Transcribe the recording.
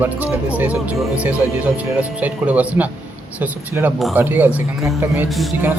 But ছেলেদের সেই সব জীবন শেষ হয়। যেসব ছেলেরা সুসাইড করে বসে না, সেসব ছেলেরা বোকা, ঠিক আছে? কেন একটা মেয়ের জন্য তুই কেন?